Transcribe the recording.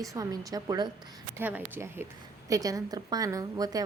स्वामींच्या पुढं ठेवायची आहेत. त्याच्यानंतर पानं व त्या.